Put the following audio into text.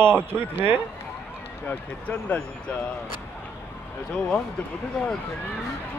저게 돼? 야, 개쩐다 진짜. 야, 저거 한 진짜 못해서 한 100m.